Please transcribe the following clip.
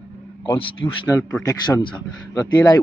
Constitutional protection छ र त्यसलाई।